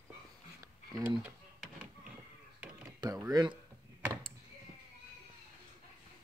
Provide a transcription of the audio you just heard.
Again, power in.